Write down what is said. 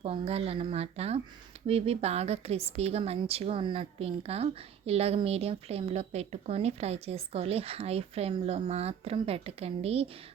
పొంగాలన్నమాట. ఇవి బాగా క్రిస్పీగా మంచిగా ఉన్నట్టు. ఇంకా ఇలాగ మీడియం ఫ్లేమ్లో పెట్టుకొని ఫ్రై చేసుకోవాలి. హై ఫ్లేమ్లో మాత్రం పెట్టకండి.